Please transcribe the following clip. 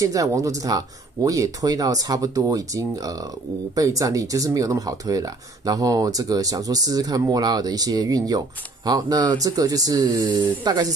现在王座之塔我也推到差不多已经5倍战力，就是没有那么好推了。然后这个想说试试看莫拉尔的一些运用。好，那这个就是大概是。